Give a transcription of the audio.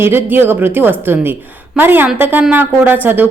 నిరుద్యోగ భృతి వస్తుంది. మరి అంతకన్నా కూడా చదువు.